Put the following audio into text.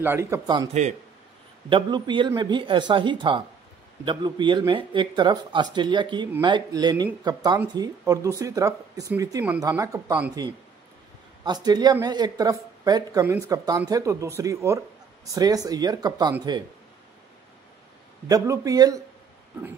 खिलाड़ी कप्तान थे। WPL में भी ऐसा ही था। WPL में एक तरफ ऑस्ट्रेलिया की मैग लेनिंग कप्तान थी और दूसरी तरफ स्मृति मंधाना कप्तान थी। ऑस्ट्रेलिया में एक तरफ पैट कमिंस कप्तान थे तो दूसरी ओर श्रेयस अय्यर कप्तान थे। WPL।